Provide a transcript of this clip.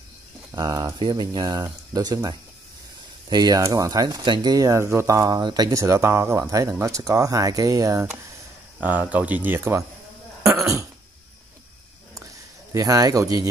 Phía bên đối xứng này thì các bạn thấy trên cái rotor, trên cái sợi rotor các bạn thấy rằng nó sẽ có hai cái cầu chì nhiệt các bạn. Thì hai cái cầu chì nhiệt.